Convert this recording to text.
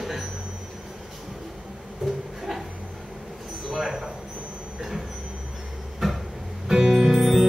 すまない。